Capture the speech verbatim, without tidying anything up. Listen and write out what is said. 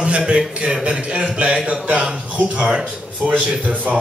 Heb ik, ben ik erg blij dat Daan Goedhart, voorzitter van